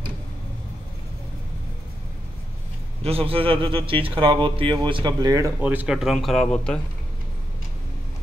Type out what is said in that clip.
जो सबसे ज़्यादा जो चीज़ ख़राब होती है वो इसका ब्लेड और इसका ड्रम ख़राब होता है।